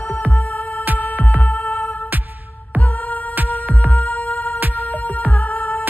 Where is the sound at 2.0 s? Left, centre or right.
Right.